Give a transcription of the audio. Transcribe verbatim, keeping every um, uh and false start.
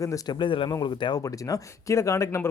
இந்த ஸ்டெபிளைசர் எல்லாமே உங்களுக்கு தேவைப்பட்டுச்சுன்னா கீழே கான்டாக்ட் நம்பர்.